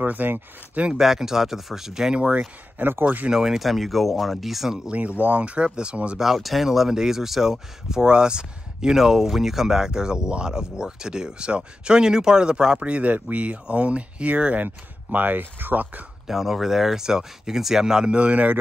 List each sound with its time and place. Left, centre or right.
0.0 s speech: right
0.9 s speech: centre
2.1 s speech: right
2.8 s speech: right
3.3 s speech: centre
3.6 s speech: centre
4.9 s speech: right
6.1 s speech: centre; by 16.1 s right
16.3 s speech: centre
18.1 s speech: right